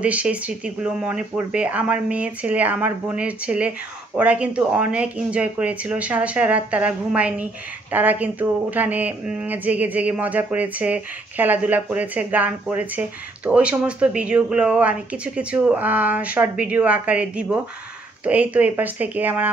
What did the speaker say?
ওদের সেই স্মৃতিগুলো মনে পড়বে। আমার মেয়ে ছেলে, আমার বোনের ছেলে, ওরা কিন্তু অনেক এনজয় করেছিল। সারা সারা রাত তারা ঘুমায়নি, তারা কিন্তু উঠানে জেগে জেগে মজা করেছে, খেলাধুলা করেছে, গান করেছে। তো ওই সমস্ত ভিডিওগুলো আমি কিছু কিছু শর্ট ভিডিও আকারে দিব। তো এই তো এপাশ থেকে আমার।